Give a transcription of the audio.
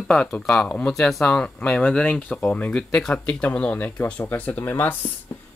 ーパーとかおもちゃ屋さん、ヤマダ電機とかを巡って買ってきたものをね、今日は紹介したいと思います。